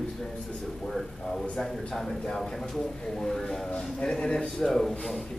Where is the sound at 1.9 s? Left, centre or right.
Centre.